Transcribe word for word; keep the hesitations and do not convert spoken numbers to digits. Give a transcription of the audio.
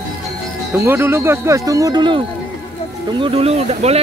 Tunggu dulu, Gus, Gus, tunggu dulu. Tunggu dulu, tidak boleh.